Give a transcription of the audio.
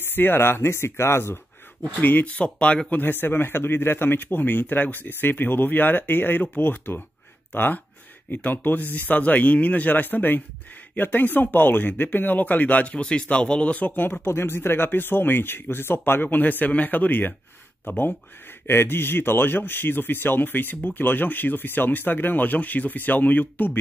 Ceará. Nesse caso, o cliente só paga quando recebe a mercadoria diretamente por mim. Entrego sempre em rodoviária e aeroporto, tá? Então, todos os estados aí, em Minas Gerais também. E até em São Paulo, gente, dependendo da localidade que você está, o valor da sua compra, podemos entregar pessoalmente. Você só paga quando recebe a mercadoria, tá bom? Digita Lojão X Oficial no Facebook, Lojão X Oficial no Instagram, Lojão X Oficial no YouTube.